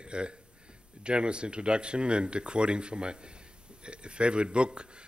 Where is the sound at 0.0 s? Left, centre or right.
Right.